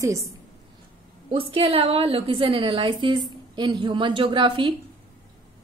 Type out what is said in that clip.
उसके अलावा location analysis in human geography.